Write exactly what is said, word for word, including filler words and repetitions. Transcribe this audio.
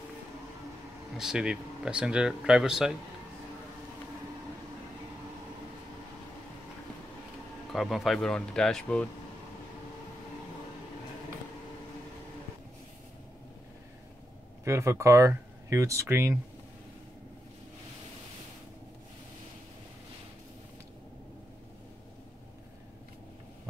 Let's see the passenger driver's side. Carbon fiber on the dashboard. Beautiful car, huge screen.